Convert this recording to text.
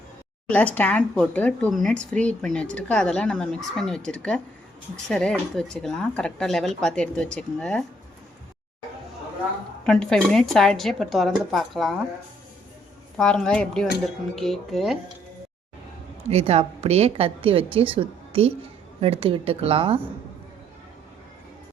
இல்லை ஸ்டாண்ட் போட்டு 2 minutes free heat பண்ணி வச்சுருக்கேன். அதெல்லாம் நம்ம மிக்ஸ் பண்ணி வச்சுருக்க மிக்சரை எடுத்து வச்சுக்கலாம். கரெக்டாக லெவல் பார்த்து எடுத்து வச்சுக்கோங்க. 25 மினிட்ஸ் ஆகிடுச்சு. இப்போ திறந்து பார்க்கலாம். பாருங்கள் எப்படி வந்திருக்குன்னு கேக்கு. இதை அப்படியே கத்தி வச்சு சுற்றி எடுத்து விட்டுக்கலாம்.